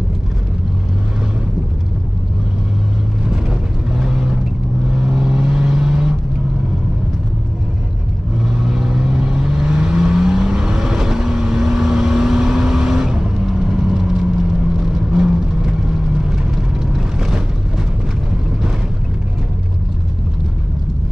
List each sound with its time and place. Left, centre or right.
3.9 s vehicle: centre
8.5 s vehicle: centre